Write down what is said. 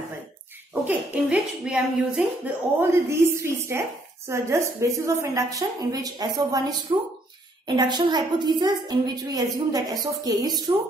Okay, in which we are using all these three steps. So just basis of induction, in which S of 1 is true, induction hypothesis, in which we assume that S of k is true.